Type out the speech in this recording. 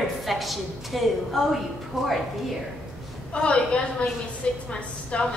Infection, too. Oh, you poor dear. Oh, you guys make me sick to my stomach.